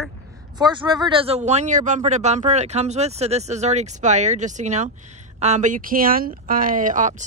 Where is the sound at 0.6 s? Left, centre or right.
Centre.